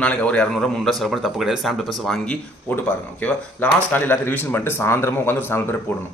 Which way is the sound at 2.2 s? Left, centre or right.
Centre.